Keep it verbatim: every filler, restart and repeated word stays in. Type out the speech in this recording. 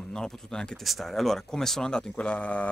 Non ho potuto neanche testare. Allora, come sono andato in quella